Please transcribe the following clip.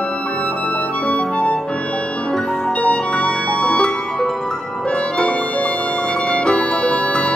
(no speech)